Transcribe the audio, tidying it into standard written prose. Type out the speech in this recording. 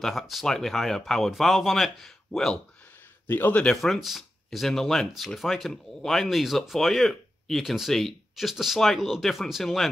The slightly higher powered valve on it will. The other difference is in the length. So if I can line these up for you, you can see just a slight little difference in length.